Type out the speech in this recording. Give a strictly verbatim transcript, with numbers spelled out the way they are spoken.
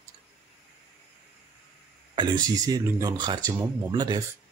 Aliou Cissé, luñ doon xaar ci moom, moom la def.